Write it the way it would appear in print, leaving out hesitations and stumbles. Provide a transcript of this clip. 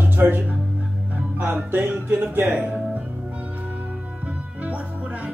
Detergent. I'm thinking of game. What would I